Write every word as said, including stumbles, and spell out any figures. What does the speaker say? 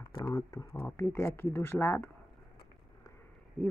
Pronto, ó, pintei aqui dos lados. E